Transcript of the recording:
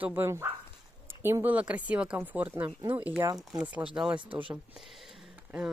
Чтобы им было красиво, комфортно. Ну и я наслаждалась тоже.